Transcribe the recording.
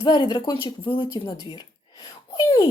Двері, дракончик вилетів на двір. Ой ні.